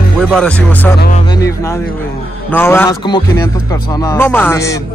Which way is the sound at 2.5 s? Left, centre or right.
Centre.